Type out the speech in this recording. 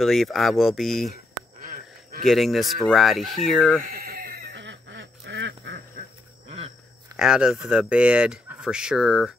Believe I will be getting this variety here out of the bed for sure.